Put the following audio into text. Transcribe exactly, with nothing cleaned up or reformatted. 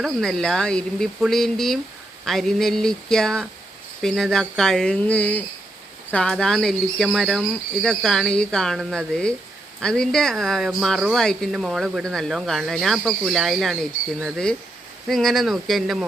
ഒന്നല്ല, ഇരുമ്പിപ്പുളീന്റെയും അരിനെല്ലിക്ക, പിന്നെ ഇതാ കഴുങ്ങ്, സാധാ നെല്ലിക്ക മരം, ഇതൊക്കെയാണ് ഈ കാണുന്നത്. അതിന്റെ മറവായിട്ട് എന്റെ മോളെ വീട് നല്ലോണം കാണില്ല. ഞാൻ ഇപ്പോൾ കുലായിലാണ് ഇരിക്കുന്നത്. ഇതിങ്ങനെ നോക്കിയാൽ എന്റെ.